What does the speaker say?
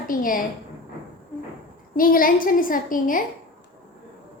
சாப்பிட்டீங்க? நீங்கள் லஞ்ச் என்ன சாப்பிட்டீங்க?